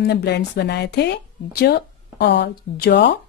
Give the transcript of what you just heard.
हमने ब्लेंड्स बनाए थे ज और जॉ।